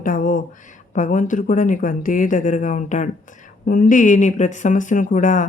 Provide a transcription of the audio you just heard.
ఉంటావో భగవంతుడు కూడా నీకు అంతే దగ్గరగా ఉంటాడు. ఉండి నీ ప్రతి సమస్యను కూడా.